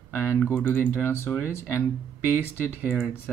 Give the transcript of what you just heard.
and go to the internal storage and paste it here itself.